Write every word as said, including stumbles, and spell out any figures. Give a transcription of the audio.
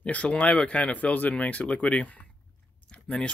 Your saliva kind of fills it and makes it liquidy. And then you